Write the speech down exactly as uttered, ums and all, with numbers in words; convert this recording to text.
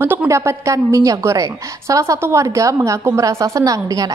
Untuk mendapatkan minyak goreng. Salah satu warga mengaku merasa senang dengan